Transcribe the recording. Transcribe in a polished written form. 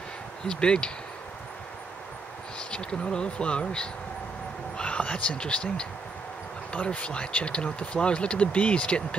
He's big. He's checking out all the flowers. Wow, that's interesting. A butterfly checking out the flowers. Look at the bees getting